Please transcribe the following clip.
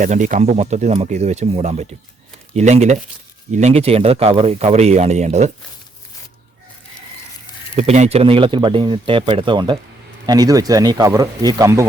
അതുകൊണ്ട് ഈ കമ്പ് മൊത്തത്തിൽ നമുക്ക് ഇത് വെച്ച് മൂടാൻ പറ്റും. ഇല്ലെങ്കിൽ ചെയ്യേണ്ടത് കവർ ചെയ്യുകയാണ് ചെയ്യേണ്ടത്. ഇതിപ്പോൾ ഞാൻ ഇച്ചിരി നീളത്തിൽ ബഡിങ് ടേപ്പ് എടുത്തതുകൊണ്ട് ഞാൻ ഇത് വെച്ച് തന്നെ ഈ കമ്പ്.